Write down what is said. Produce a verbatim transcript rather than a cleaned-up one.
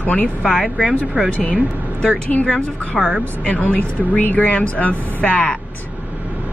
twenty-five grams of protein, thirteen grams of carbs, and only three grams of fat.